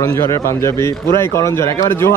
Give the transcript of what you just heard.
করণ জোহরের পাঞ্জাবি, পুরাই করণ জোহর, একেবারে জোহার।